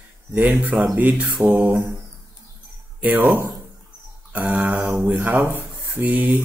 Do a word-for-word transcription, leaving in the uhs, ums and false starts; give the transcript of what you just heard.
Then probability for L, uh, we have three.